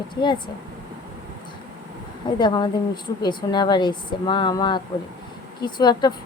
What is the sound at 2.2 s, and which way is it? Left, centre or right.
A woman's voice, centre.